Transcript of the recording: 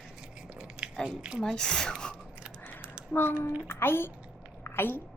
아이고, 맛있어. 멍, 아이, 아이.